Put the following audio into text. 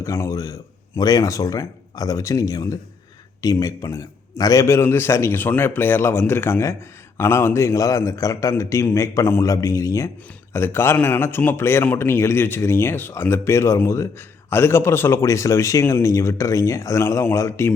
அதுக்கான ஒரு முறையை நான் சொல்கிறேன். அதை வச்சு நீங்கள் வந்து டீம் மேக் பண்ணுங்கள். நிறைய பேர் வந்து சார் நீங்கள் சொன்ன பிளேயர்லாம் வந்திருக்காங்க, ஆனால் வந்து எங்களால் அந்த கரெக்டாக அந்த டீம் மேக் பண்ண முடியல அப்படிங்கிறீங்க. அதுக்கு காரணம் என்னென்னா, சும்மா பிளேயரை மட்டும் நீங்கள் எழுதி வச்சுக்கிறீங்க. அந்த பேர் வரும்போது அதுக்கப்புறம் சொல்லக்கூடிய சில விஷயங்கள் நீங்கள் விட்டுறீங்க. அதனால தான் உங்களால் டீம்.